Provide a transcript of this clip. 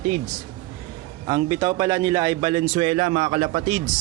Ang bitaw pala nila ay Valenzuela mga kalapatids.